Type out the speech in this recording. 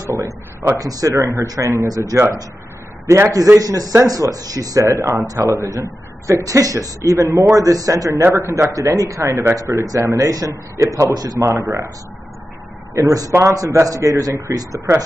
Considering her training as a judge. The accusation is senseless, she said on television. Fictitious. Even more, this center never conducted any kind of expert examination. It publishes monographs. In response, investigators increased the pressure.